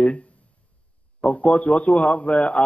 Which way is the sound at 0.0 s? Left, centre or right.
Left.